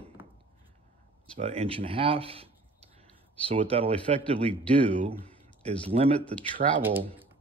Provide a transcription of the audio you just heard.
It's about 1.5 inches. So what that'll effectively do is limit the travel